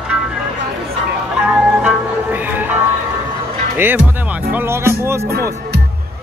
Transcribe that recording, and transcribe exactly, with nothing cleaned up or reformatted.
Ei, Valdemar, escolhe logo a música, moço.